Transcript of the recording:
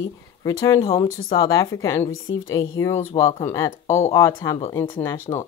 Returned home to South Africa and received a hero's welcome at OR Tambo International